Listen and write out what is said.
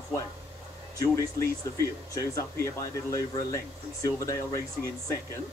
Halfway. Jewelist leads the field, shows up here by a little over a length from Silverdale Racing in second.